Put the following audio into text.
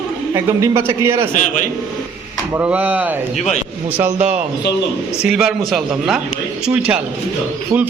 একদম ডিম বাচ্চা ক্লিয়ার আছে? হ্যাঁ ভাই। বড় ভাই। জি ভাই। মুসালদম। মুসালদম। সিলভার মুসালদম না? জি ভাই। চুইঠাল। ফুল।